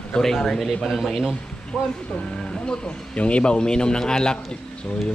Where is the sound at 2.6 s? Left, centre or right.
Left.